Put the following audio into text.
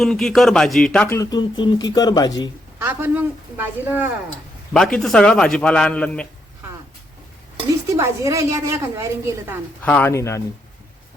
चुनकी कर भाजी टाकलं तू, चुनकी कर भाजी. आपण मग भाजीला. बाकीचं सगळा भाजीपाला आणला ना मी. हा, नुसती भाजी राहिली आता, एखाद्या वायरिंग गेलं तर आण. हा, आणि.